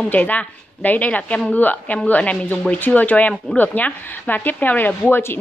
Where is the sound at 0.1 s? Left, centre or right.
Left.